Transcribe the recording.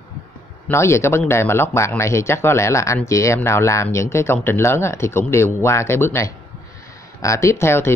Nói về cái vấn đề mà lót bạt này thì chắc có lẽ là anh chị em nào làm những cái công trình lớn á, thì cũng đều qua cái bước này. Tiếp theo thì.